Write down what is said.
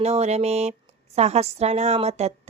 మనోరమే Sahasranama.